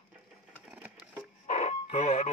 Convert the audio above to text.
Bro.